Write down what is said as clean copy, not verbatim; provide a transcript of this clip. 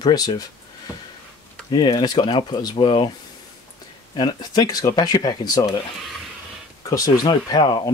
Impressive. Yeah, and it's got an output as well. And I think it's got a battery pack inside it, because there's no power on.